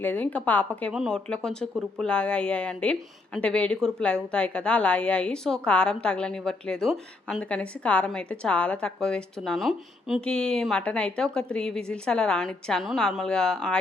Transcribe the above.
లేదు. ఇంకా పాపకేమో నోట్లో కొంచెం కురుపులాగా అయ్యాయండి. అంటే వేడి కురుపులు అవుతాయి కదా! అలా అయ్యాయి. సో, కారం తగలనివ్వట్లేదు. అందుకనేసి కారం అయితే చాలా తక్కువ వేస్తున్నాను. ఇంక ఈ మటన్ అయితే ఒక 3 విజిల్స్ అలా రానిచ్చాను. నార్మల్గా.